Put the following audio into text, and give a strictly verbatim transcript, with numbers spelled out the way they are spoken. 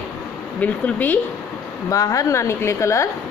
बिल्कुल भी बाहर ना निकले कलर।